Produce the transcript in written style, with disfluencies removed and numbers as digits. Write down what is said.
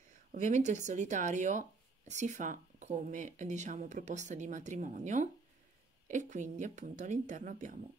Ovviamente il solitario si fa come, diciamo, proposta di matrimonio e quindi appunto all'interno abbiamo